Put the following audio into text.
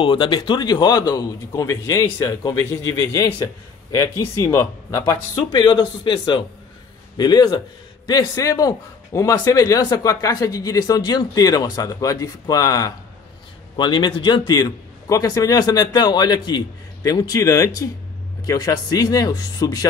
Da abertura de roda, ou de convergência, convergência, divergência, é aqui em cima, ó, na parte superior da suspensão. Beleza? Percebam uma semelhança com a caixa de direção dianteira, moçada, com alinhamento dianteiro. Qual que é a semelhança, Netão? Olha aqui, tem um tirante, aqui é o chassi, né? O subchassi.